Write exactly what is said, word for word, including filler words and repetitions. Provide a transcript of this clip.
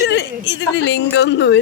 ഇതിന് ലിങ്കൊന്നും.